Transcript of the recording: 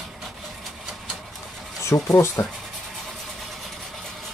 Все просто.